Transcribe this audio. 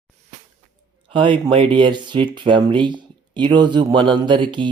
Hi my dear sweet family, ఈరోజు మనందరికీ